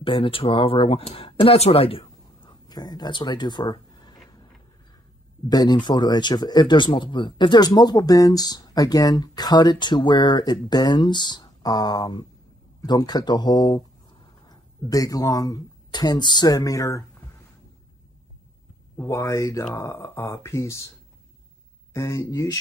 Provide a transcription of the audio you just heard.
Bend it to however I want. And that's what I do. Okay, that's what I do for bending photoetch. If there's multiple bends, again, cut it to where it bends. Don't cut the whole big long 10 centimeter wide piece. And you